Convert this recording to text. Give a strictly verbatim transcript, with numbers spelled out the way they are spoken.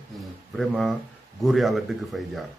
Vraiment, góor Yàlla dëgg fay jaar.